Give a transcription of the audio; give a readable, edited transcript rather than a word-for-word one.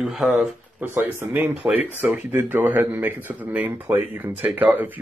You have, looks like it's a nameplate, so he did go ahead and make it to the nameplate you can take out if